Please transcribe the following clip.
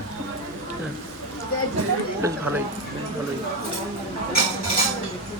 হ্যাঁ, বেশ ভালোই, বেশ ভালোই।